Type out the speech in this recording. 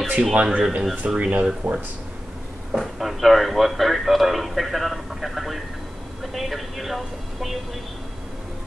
203 nether quartz. I'm sorry, what? Can you take that other please? Can you tell me, please?